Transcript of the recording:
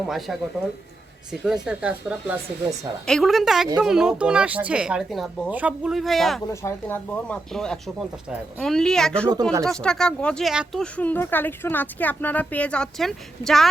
Maisha cotton, সিকোয়েন্সের কাজ করা প্লাস সিকোয়েন্স ছাড়া। এগুলো কিন্তু একদম নতুন আসছে। 3.5 হাত বহর। সবগুলোই ভাইয়া? সবগুলো 3.5 হাত বহর, মাত্র 150 টাকা করে। অনলি একদম নতুন collection। 150 টাকা গজে এত সুন্দর কালেকশন আজকে আপনারা পেয়ে যাচ্ছেন। যার